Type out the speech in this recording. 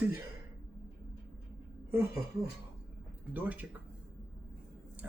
Дощик.